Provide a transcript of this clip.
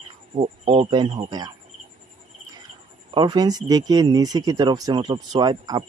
वो ओपन हो गया। और फ्रेंड्स देखिए नीचे की तरफ से मतलब स्वाइप अप।